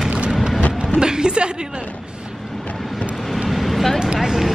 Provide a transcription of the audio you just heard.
Let me set it up. So excited.